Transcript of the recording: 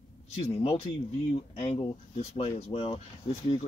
Excuse me, multi-view angle display as well. This vehicle